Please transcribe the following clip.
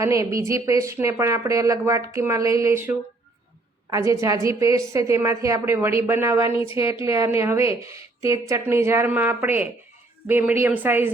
અને બીજી પેસ્ટને પણ આપણે અલગ વાટકીમાં લઈ લઈશું. આ જે ઝાઝી પેસ્ટ છે તેમાંથી આપણે વડી બનાવવાની છે એટલે. અને હવે તે જ ચટણી જારમાં આપણે બે મીડિયમ સાઇઝ.